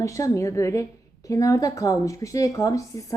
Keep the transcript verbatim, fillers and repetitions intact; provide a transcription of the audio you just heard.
Anlaşamıyor, böyle kenarda kalmış, köşede kalmış, sizi.